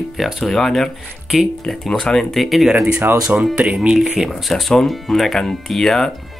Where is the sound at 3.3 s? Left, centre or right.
Right.